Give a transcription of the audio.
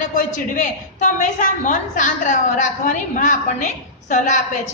કોઈ ચીડવે તો હંમેશા મન શાંત રાખવાની માં આપણને સલાહ આપે છે.